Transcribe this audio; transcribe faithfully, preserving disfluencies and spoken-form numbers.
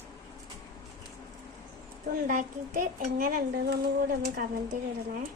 ഇതുണ്ടാക്കിയിട്ട് എങ്ങനെ ഉണ്ടെന്നൊന്നും കൂടി ഒന്ന് കമൻറ്റിൽ ഇടണേ.